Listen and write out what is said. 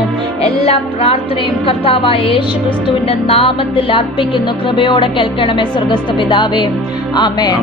എല്ലാ പ്രാർത്ഥനയും കർത്താവായ യേശു ക്രിസ്തുവിന്റെ നാമത്തിൽ അർപ്പിക്കുന്നു. കൃപയോടെ കേൾക്കണമേ സ്വർഗസ്ഥ പിതാവേ, ആമേൻ.